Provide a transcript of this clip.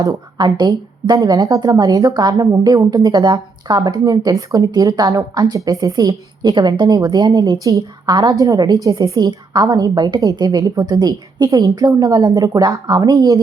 అంటే దాని వెనకాతల మరేదో కారణం ఉండే ఉంటుంది కదా, కాబట్టి నేను తెలుసుకొని తీరుతాను అని చెప్పేసేసి ఇక వెంటనే ఉదయాన్నే లేచి ఆరాధ్యను రెడీ చేసేసి అవని బయటకైతే వెళ్ళిపోతుంది. ఇక ఇంట్లో ఉన్న వాళ్ళందరూ కూడా అవని ఏది?